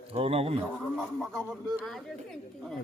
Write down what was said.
అవునా? ఎవరున్నారు? మాకు ఎవరు లేరు.